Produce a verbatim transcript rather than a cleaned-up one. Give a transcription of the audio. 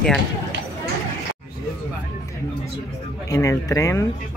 En el tren.